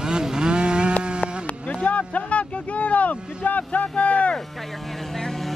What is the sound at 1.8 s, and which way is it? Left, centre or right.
Vehicle, left.